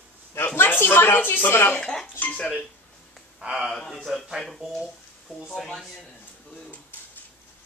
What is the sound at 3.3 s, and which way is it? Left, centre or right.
Speech, centre.